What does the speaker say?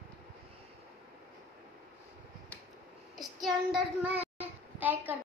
इसके अंदर मैं पैक कर।